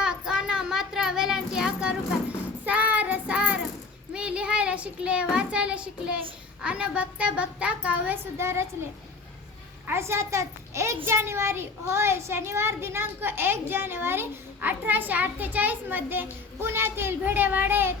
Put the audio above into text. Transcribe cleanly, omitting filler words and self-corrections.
काना, मात्रा, वेलांटी, आकार, उकार सार सार. मी लिहायला शिकले, वाचायला शिकले आणि बघता बघता काव्यसुद्धा रचले. अशातच 1 जानेवारी, होय, शनिवार दिनांक 1 जानेवारी 1848मध्ये पुण्यातील भिडेवाडा.